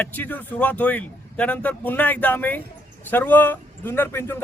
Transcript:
आजची जो सुरुवात होईल, त्यानंतर पुन्हा एकदा आम्ही सर्व जुन्नर पेंदूर.